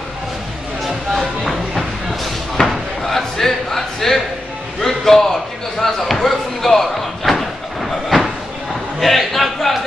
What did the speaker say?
That's it, that's it. Good guard. Keep those hands up. Work from guard. Come on. Yeah, now grab.